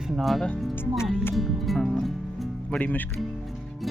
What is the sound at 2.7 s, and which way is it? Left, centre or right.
Speech, left.